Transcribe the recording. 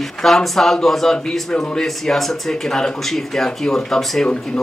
ताहम साल 2020 में उन्होंने सियासत से किनारा कुशी इख्तियार की और तब से उनकी।